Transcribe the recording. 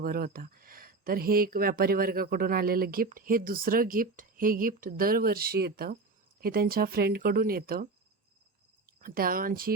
होता. तर हे एक व्यापारी वर्गाकडून आलेलं गिफ्ट. हे दुसरं गिफ्ट, हे गिफ्ट दरवर्षी येतं. हे त्यांच्या फ्रेंडकडून येतं. त्यांची.